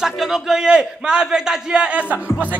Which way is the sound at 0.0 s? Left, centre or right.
Centre.